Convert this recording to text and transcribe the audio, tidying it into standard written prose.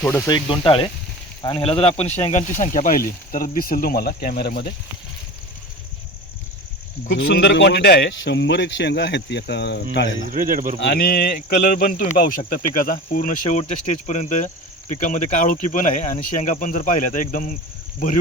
थोडंसं एक दोन टाळे. आणि ह्याला जर आपण शेंगांची संख्या पाहिली तर दिसेल तुम्हाला कॅमेऱ्यामध्ये, खूप सुंदर क्वांटिटी आहे. 101 शेंगा आहेत एका टाळ्याला. रिझल्ट भरपूर. आणि कलर पण तुम्ही पाहू शकता पिकाचा, पूर्ण शेवटच्या स्टेजपर्यंत पिकामध्ये काळोखी पण आहे आणि शेंगा पण जर पाहिल्या तर एकदम भरीव.